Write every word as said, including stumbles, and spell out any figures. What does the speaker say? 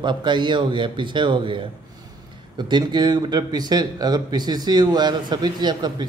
आपका ये हो गया, पीछे हो गया। तो तीन क्यूबिक मीटर पीछे अगर P C C हुआ है तो सभी चीज़ आपका पीछे।